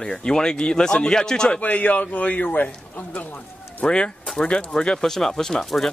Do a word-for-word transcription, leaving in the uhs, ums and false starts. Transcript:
Here. You want to listen? You got two choices. My way, y'all go your way. I'm going. We're here. We're good. We're good. Push him out. Push him out. We're good.